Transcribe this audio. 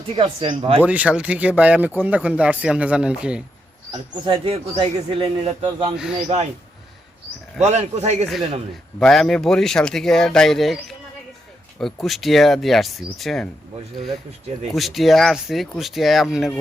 ঠিক আছেন ভাই? বরিশাল থেকে ভাই আমি কোন্দা কোন্দা আসছি আপনি জানেন কি? আর কোথায় থেকে কোথায় গেছিলেন এটা তো জানতি নাই ভাই, বলেন কোথায় গেছিলেন আপনি? ভাই আমি বরিশাল থেকে ডাইরেক্ট ওই কুষ্টিয়া দিয়ে আসছি, বুঝছেন? বরিশাল থেকে কুষ্টিয়া দিয়ে। কুষ্টিয়া আসছি, কুষ্টিয়ায় আপনি।